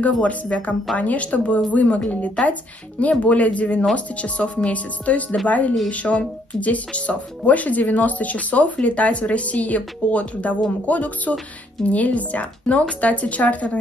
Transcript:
Договор с авиакомпанией, чтобы вы могли летать не более 90 часов в месяц, то есть добавили еще 10 часов. Больше 90 часов летать в России по трудовому кодексу нельзя. Но, кстати, чартерные